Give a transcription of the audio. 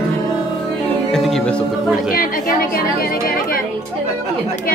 I think you messed up the chords there. Again, again, again, again, again, again. Again.